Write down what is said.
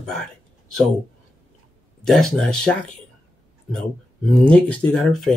Everybody. So that's not shocking. No, Nicki still got her fans.